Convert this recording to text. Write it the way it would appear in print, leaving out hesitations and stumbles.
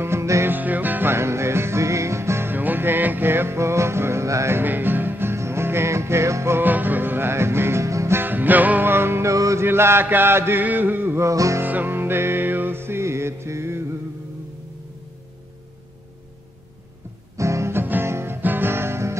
Someday she'll finally see no one can care for her like me. No one can care for her like me. No one knows you like I do. I hope someday you'll see it too.